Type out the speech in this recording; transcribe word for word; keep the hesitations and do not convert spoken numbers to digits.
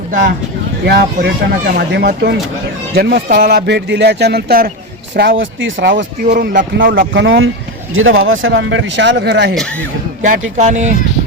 सुद्धा या पर्यटनाच्या माध्यमातून जन्मस्थळाला भेट दिल्याच्या नंतर श्रावस्ती, श्रावस्तीवरून लखनौ, लखनौहून जिथं बाबासाहेब आंबेडकर विशाल घर आहे त्या ठिकाणी.